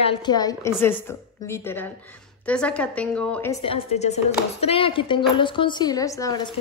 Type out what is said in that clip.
Que hay es esto, literal. Entonces acá tengo este ya se los mostré, aquí tengo los concealers, la verdad es que